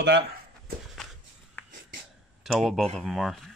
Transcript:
That. Tell what both of them are.